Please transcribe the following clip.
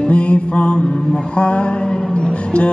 Me from behind.